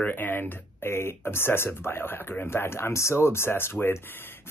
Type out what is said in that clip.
And a obsessive biohacker. In fact, I'm so obsessed with